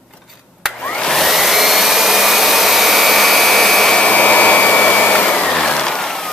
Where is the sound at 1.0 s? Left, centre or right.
Centre.